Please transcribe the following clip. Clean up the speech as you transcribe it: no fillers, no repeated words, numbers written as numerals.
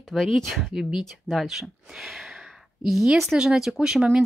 Творить, любить дальше. Если же на текущий момент